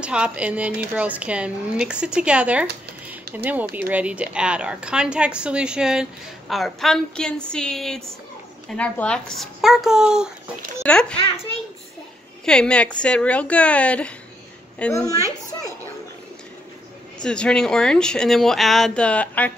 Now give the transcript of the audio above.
Top, and then you girls can mix it together, and then we'll be ready to add our contact solution, our pumpkin seeds, and our black sparkle. It up? Okay, mix it real good. And so it's turning orange, and then we'll add the